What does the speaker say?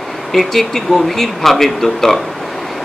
এটি একটি গভীর ভাবের দ্যোতক।